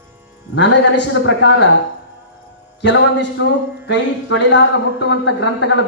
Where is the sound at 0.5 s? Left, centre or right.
Left.